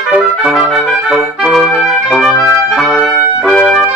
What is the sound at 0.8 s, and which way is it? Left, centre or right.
Music, right.